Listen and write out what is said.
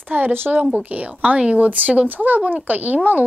스타일의 수영복이에요. 아니 이거 지금 찾아보니까 2만